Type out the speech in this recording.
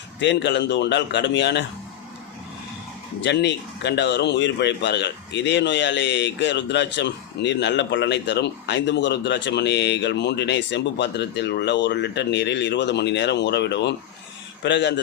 தேன் கலந்து உண்டால் கடுமையான ஜன்னி கண்டவரும் உயிர் பிழைப்பார்கள். இதய நோயாளிக்கு ருத்ராட்சம் நீர் நல்ல பலனை தரும். 5 முக ருத்ராட்ச மணிகள் மூன்றினை செம்பு பாத்திரத்தில் உள்ள 1 லிட்டர் நீரில் 20 மணி நேரம் ஊறவிடவும். பிறகு அந்த